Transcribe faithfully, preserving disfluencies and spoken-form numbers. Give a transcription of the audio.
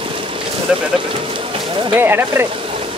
Ada ada. Be, ada pre.